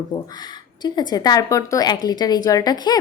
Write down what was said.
ঠিক আছে। তারপর তো 1 লিটার এই জলটা খেয়ে।